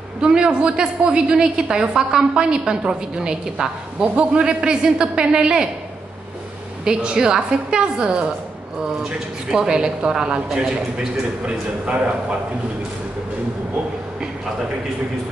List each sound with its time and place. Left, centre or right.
0.2 s a woman's voice: centre
6.8 s a woman's voice: centre
9.5 s a woman's voice: centre